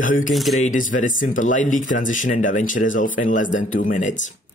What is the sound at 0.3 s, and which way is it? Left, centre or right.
Speech, centre.